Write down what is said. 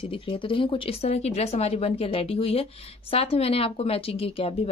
दिख रही है। तो देखें कुछ इस तरह की ड्रेस हमारी बन के रेडी हुई है। साथ में मैंने आपको मैचिंग की कैप भी।